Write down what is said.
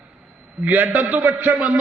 ഇടതുപക്ഷമെന്ന്.